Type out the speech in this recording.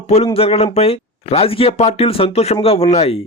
Polling జరగడంపై రాజకీయ పార్టీలు సంతోషంగా ఉన్నాయి.